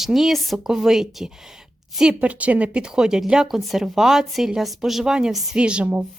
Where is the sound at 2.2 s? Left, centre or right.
Right.